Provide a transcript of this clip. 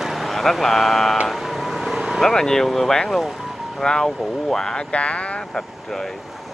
Rất là nhiều người bán luôn, rau củ quả, cá thịt rồi.